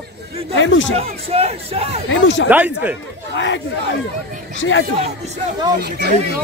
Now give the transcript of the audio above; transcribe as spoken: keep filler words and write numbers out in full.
ემუშა. ემუშა. დაიწყე. აი ეგ, აი. შეაჭო.